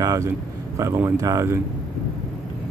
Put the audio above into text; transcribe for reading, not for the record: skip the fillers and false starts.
501,000.